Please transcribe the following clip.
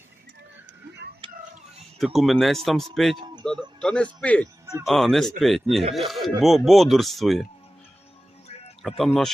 Ти куменець там спить? Да. Та не спить. А, не спить, ні. Бо бодрствує. А там наші.